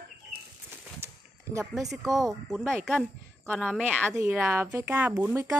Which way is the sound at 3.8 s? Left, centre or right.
Right.